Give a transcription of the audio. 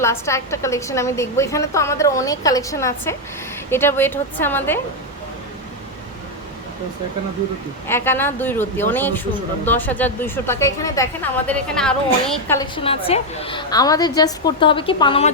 লাস্টে একটা কালেকশন আমি দেখবো। এখানে তো আমাদের অনেক কালেকশন আছে। এটা ওয়েট হচ্ছে আমাদের 1 আনা 2 রতি, অনেক সুন্দর, 10,200 টাকা। এখানে দেখেন আমাদের এখানে আরও অনেক কালেকশন আছে। আমাদের জাস্ট করতে হবে কি, পানামা।